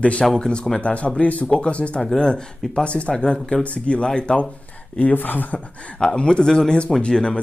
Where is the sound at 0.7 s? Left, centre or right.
Left.